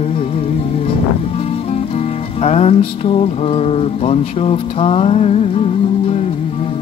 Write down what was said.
And stole her bunch of thyme away.